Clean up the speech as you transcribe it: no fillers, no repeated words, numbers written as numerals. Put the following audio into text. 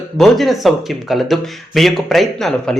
భోజన సౌఖ్యం కలదు. మీ యొక్క ప్రయత్నాలు